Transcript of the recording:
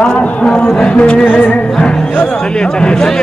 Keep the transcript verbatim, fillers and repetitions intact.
चलिए चलिए।